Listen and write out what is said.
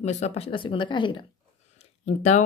Começou a partir da segunda carreira. Então,